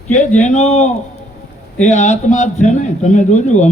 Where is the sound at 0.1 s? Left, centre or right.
Left.